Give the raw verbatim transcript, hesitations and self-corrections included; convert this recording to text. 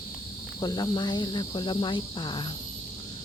ผลไม้และผลไม้ป่า